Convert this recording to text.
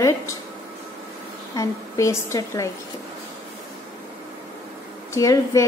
It and paste it like here. Tear